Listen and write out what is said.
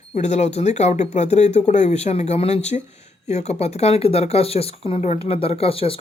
విడుదలవుతుంది. కాబట్టి ప్రతి రైతు కూడా ఈ విషయాన్ని గమనించి ఈ యొక్క పథకానికి దరఖాస్తు చేసుకున్న వెంటనే దరఖాస్తు చేసుకో.